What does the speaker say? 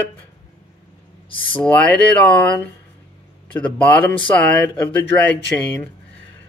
Slide it on to the bottom side of the drag chain.